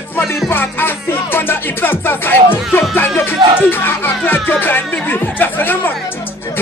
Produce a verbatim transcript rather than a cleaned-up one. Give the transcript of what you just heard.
Somebody part and see, wonder if that's a sign. Sometimes you feel the and act like you're blind, maybe that's a man.